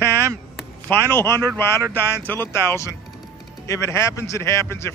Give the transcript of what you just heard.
Time, final 100, ride or die until 1,000. If it happens, it happens. If